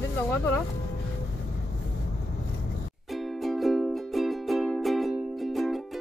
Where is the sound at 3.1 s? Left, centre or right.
Centre.